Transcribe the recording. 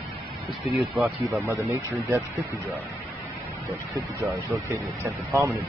This video is brought to you by Mother Nature and Deb's Cookie Jar. Deb's Cookie Jar is located at 10th and Palm in